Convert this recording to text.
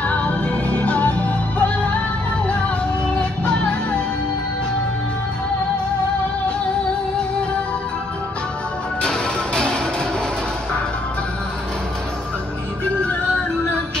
Di ba't wala nang iba? Pag-ibig na.